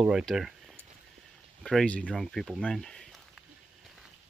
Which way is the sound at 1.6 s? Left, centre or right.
Centre.